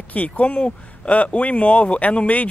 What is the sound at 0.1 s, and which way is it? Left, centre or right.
Speech, left.